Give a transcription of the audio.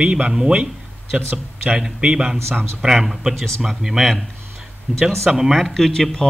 2បាន1 70ចែកនឹង2បាន35ពិតជាស្មើគ្នាមែន។ អញ្ចឹងសមាមាត្រគឺជាផល។